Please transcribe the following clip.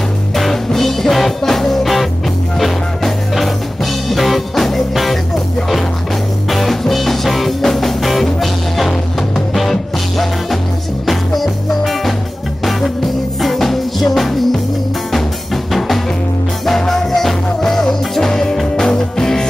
Move your body. Move your body. Move your body. Don't you know? When the music is better, the music is your beat. No one ever hatred or a piece.